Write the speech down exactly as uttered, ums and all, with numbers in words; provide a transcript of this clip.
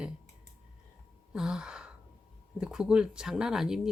아, 근데 구글 장난 아닙니다.